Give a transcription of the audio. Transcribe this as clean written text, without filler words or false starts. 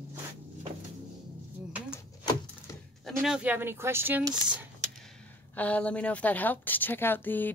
Let me know if you have any questions. Let me know if that helped. Check out the